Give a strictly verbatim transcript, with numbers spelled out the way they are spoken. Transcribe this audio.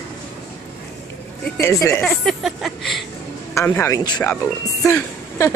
Is this. I'm having troubles.